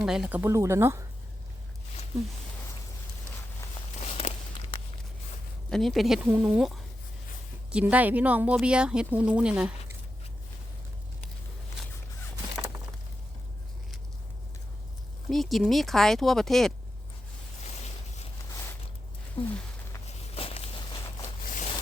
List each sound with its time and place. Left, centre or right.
0.0 s speech: centre
4.0 s walk: left
5.7 s speech: centre
15.3 s speech: centre
19.4 s a sound: left
20.3 s walk: left
21.4 s zipper: left